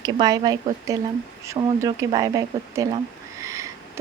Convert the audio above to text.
Bye bye করতে এলাম, সমুদ্রকে bye bye করতে এলাম।